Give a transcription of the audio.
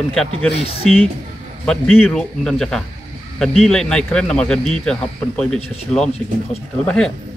Category C bad B ruh ym don jaka. Ka D lei nai kren namar ka D te hap pynpoi beit sha Shillong sha ki hospital ba heh.